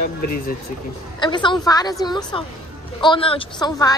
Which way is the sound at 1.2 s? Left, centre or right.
Centre.